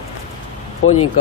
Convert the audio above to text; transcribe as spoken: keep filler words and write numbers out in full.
보니까.